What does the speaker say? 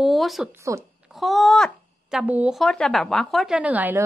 สุดๆ โคตรจะบู๊โคตรจะแบบว่าโคตรจะเหนื่อยเล